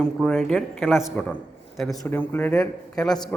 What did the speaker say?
ক্লোরাইডের callous গঠন। তাহলে sodium ক্লোরাইডের callous.